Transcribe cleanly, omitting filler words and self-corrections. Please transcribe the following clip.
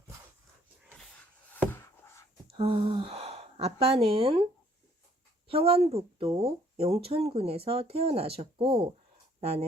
아빠는 평안북도 용천군에서 태어나셨고 나는